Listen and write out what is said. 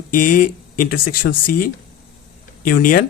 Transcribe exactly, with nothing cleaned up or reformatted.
A intersection C union.